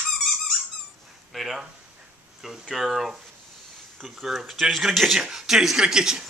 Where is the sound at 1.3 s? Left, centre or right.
Centre.